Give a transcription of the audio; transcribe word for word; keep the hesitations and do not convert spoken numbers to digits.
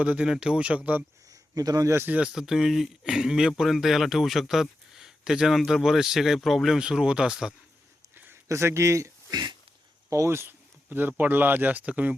पद्धतीने ठेवू शकतात. मित्रांनो, जास्तीत जास्त तुम्ही मेपर्यंत ह्याला ठेवू शकतात. त्याच्यानंतर बरेचसे काही प्रॉब्लेम सुरू होत असतात, जसं की पाऊस जर पडला जास्त कमी.